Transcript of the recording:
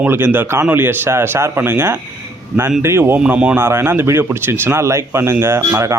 உங்களுக்கு இந்த காணொலியை ஷேர் பண்ணுங்கள். நன்றி. ஓம் நமோ நாராயணா. இந்த வீடியோ பிடிச்சிருந்துச்சுன்னா லைக் பண்ணுங்கள், மறக்காம.